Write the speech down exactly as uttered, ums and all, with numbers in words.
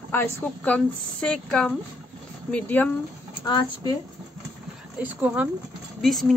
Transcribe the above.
और इसको कम से कम मीडियम आंच पे इसको हम बीस मिनट।